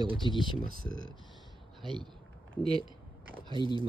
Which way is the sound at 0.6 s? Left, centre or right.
Right.